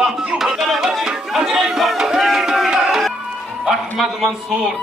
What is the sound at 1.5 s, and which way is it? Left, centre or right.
Music, centre.